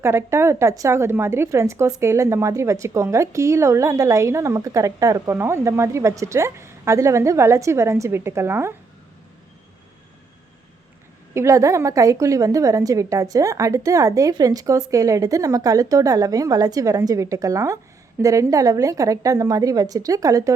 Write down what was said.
கரெக்டாக டச் ஆகுது மாதிரி ஃப்ரெஞ்ச் கோ ஸ்கேலில் இந்த மாதிரி வச்சுக்கோங்க. கீழே உள்ள அந்த லைனும் நமக்கு கரெக்டாக இருக்கணும். இந்த மாதிரி வச்சுட்டு அதில் வந்து வளைச்சி வரைஞ்சி விட்டுக்கலாம். இவ்வளோ தான் நம்ம கைக்குழி வந்து வரைஞ்சி விட்டாச்சு. அடுத்து அதே ஃப்ரெஞ்ச் கோ ஸ்கேல் எடுத்து நம்ம கழுத்தோட அளவையும் வளைச்சி வரைஞ்சி விட்டுக்கலாம். இந்த ரெண்டு அளவுலையும் கரெக்டாக அந்த மாதிரி வச்சுட்டு கழுத்தோட